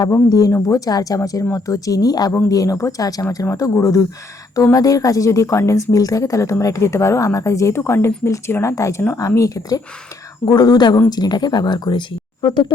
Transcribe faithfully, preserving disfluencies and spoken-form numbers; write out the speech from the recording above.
এবং দিয়ে নেবো চার চামচের মতো চিনি এবং দিয়ে নেবো চার চামচের মতো গুঁড়ো দুধ। তোমাদের কাছে যদি কনডেন্স মিল্ক থাকে, তাহলে তোমরা এটা দিতে পারো। আমার কাছে যেহেতু কনডেন্স মিল্ক ছিল না, তাই জন্য আমি এক্ষেত্রে গুঁড়ো দুধ এবং চিনিটাকে ব্যবহার করেছি। প্রত্যেকটা।